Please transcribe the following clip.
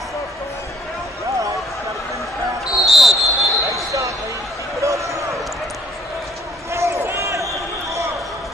All right, just gotta finish faster. Let's go. Nice shot, lady. Keep it up.